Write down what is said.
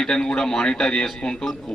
కూడా మానిటర్ చేసుకుంటూ.